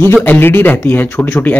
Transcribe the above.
ये जो एलईडी रहती है, छोटी छोटी।